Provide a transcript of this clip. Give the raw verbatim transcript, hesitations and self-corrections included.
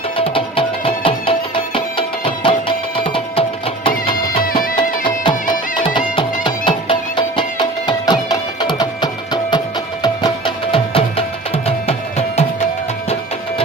(no speech)